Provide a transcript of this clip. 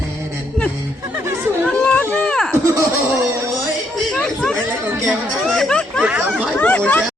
น่รักอ่ะ โอ้ยสวยอะไรของแกมาได้เลยคุณสาวน้อยโผล่จ้า